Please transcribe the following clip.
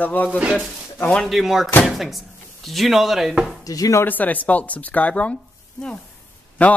That vlog look good? I want to do more creative things. Did you notice that I spelled subscribe wrong? No. No,